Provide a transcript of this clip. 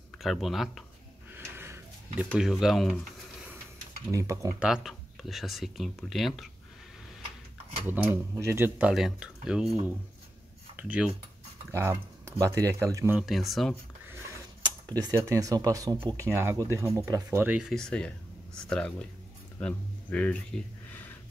Carbonato. E depois jogar um limpa contato para deixar sequinho por dentro. Eu vou dar um. Hoje é dia do talento. Outro dia a bateria aquela de manutenção, prestei atenção, passou um pouquinho a água, derramou para fora e fez isso aí, ó. Estrago aí. Tá vendo? Verde aqui.